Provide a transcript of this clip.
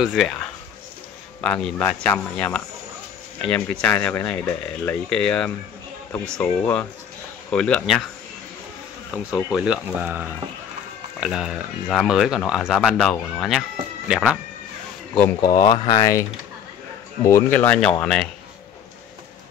Rẻ 3.300 anh em ạ. Anh em cứ trai theo cái này để lấy cái thông số khối lượng nhá. Thông số khối lượng và gọi là giá mới của nó, giá ban đầu của nó nhá. Đẹp lắm. Gồm có 2 4 cái loa nhỏ này.